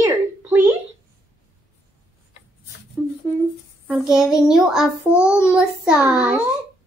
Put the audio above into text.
Ears, please. I'm giving you a full massage.